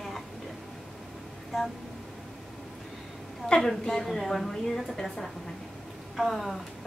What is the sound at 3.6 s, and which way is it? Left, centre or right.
A woman's voice, centre.